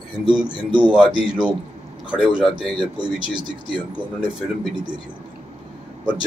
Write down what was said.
हिंदूवादी लोग खड़े हो जाते हैं जब कोई भी चीज़ दिखती है उनको, उन्होंने फिल्म भी नहीं देखी होती। पर।